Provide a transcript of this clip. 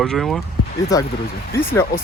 Продовжуємо. І так, друзі, після.